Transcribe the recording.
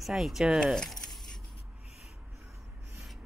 在这。